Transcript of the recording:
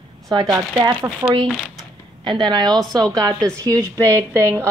So I got that for free. And then I also got this huge big thing.